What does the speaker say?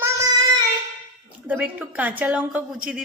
তবে একটু কাঁচা লঙ্কা কুচি।